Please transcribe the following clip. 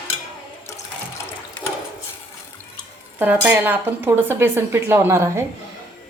तर आता याला आपण थोडंसं बेसन पीठ लावणार आहे.